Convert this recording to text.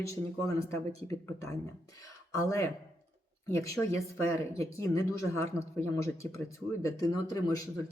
Більше ніколи не ставить її під питання. Але якщо є сфери, які не дуже гарно в твоєму житті працюють, де ти не отримуєш результат.